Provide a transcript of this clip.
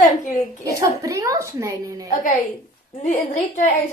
Dank jullie. Iets van Pringles? Nee, nee, nee. Oké, nu in 3, 2, 1.